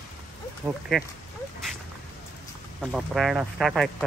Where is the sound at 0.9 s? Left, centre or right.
Centre.